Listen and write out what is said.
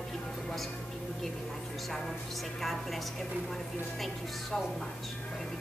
People if it wasn't for people giving like you. So I wanted to say God bless every one of you and thank you so much for everything.